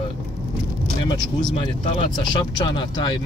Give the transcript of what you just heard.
Nemačko uzimanje talaca, Šapčana, taj